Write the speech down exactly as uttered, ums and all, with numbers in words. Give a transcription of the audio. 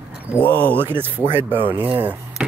Whoa, look at his forehead bone, yeah.